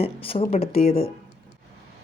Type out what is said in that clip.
സുഖപ്പെടുത്തിയത്.